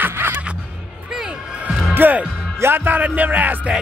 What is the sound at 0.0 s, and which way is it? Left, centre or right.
Music, right.